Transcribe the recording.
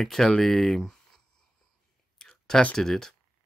Kelly tested it.